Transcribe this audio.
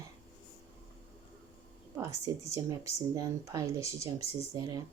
Bahsedeceğim hepsinden, paylaşacağım sizlere.